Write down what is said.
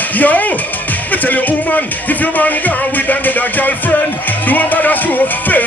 Yo, me tell you, woman, if your man gone with another girlfriend, don't bother show.